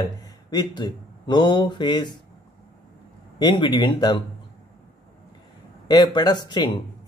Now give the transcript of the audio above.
With no space in between them. A pedestrian.